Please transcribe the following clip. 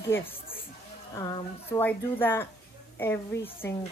Gifts. So I do that every single